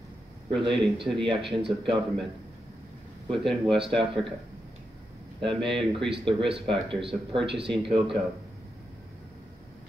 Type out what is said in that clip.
Relating to the actions of government within West Africa that may increase the risk factors of purchasing cocoa.